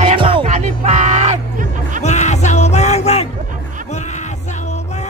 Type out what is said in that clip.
Makan nih, Pak. Masa, Bang, Bang. Masa, Bang.